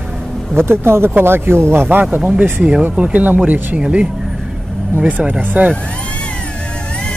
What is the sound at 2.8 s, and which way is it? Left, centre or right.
Speech, right.